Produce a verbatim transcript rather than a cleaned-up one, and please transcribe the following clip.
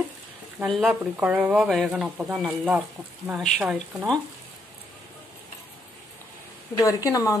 நல்லா இப்படி குழவாக வேகணும், அப்போ தான் நல்லாயிருக்கும். மேஷாக இருக்கணும். இது வரைக்கும் நம்ம.